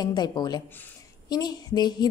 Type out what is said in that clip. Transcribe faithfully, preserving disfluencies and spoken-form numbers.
ലെങ്തായി പോകില്ലേ. ഇനി ദേ.